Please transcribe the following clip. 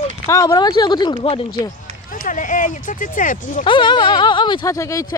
Hawu, bona batshela ukuthi ngirekhode nje. Thatha le enye, thatha i-tab. Angiyithatha ke.